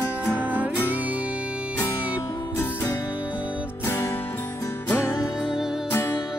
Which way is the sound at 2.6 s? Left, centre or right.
Left.